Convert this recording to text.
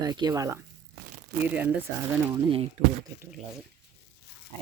ഉണ്ടാക്കിയ വളം, ഈ രണ്ട് സാധനമാണ് ഞാൻ ഇട്ട് കൊടുത്തിട്ടുള്ളത്.